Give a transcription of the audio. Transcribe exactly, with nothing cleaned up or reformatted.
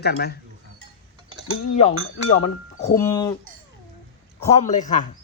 กันไหม นี่อีหยองอีหยองมันคุม ค่อมเลยค่ะ